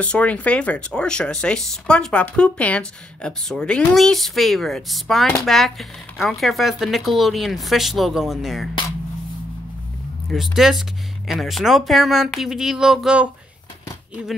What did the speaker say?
Sorting favorites, or should I say SpongeBob Poopants, sorting least favorites. Spine back, I don't care if it has the Nickelodeon fish logo in there. Here's disc, and there's no Paramount DVD logo, even